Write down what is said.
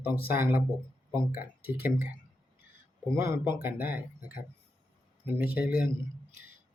ต้องสร้างระบบป้องกันที่เข้มแข็ง ผมว่ามันป้องกันได้นะครับ มันไม่ใช่เรื่อง